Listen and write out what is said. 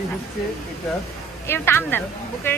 হচ্ছে এটা। এর টান দেন বুকের।